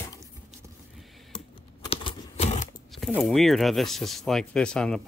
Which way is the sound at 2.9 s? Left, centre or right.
Centre.